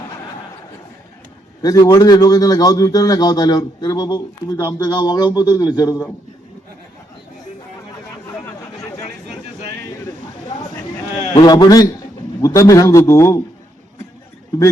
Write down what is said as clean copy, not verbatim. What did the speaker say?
कधी वडले लोक त्याला गावात विचारलं ना गावात आल्यावर, अरे बाबा, तुम्ही तर आमचं गाव वागळा पत्र दिलं शरदराव. बरोबर, आपण नाही मुद्दा मी सांगत होतो. तुम्ही.